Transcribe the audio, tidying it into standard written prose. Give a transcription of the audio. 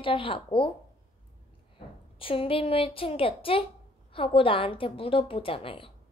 하고 준비물 챙겼지? 하고 나한테 물어보잖아요.